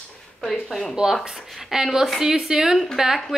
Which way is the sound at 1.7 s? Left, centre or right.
Centre.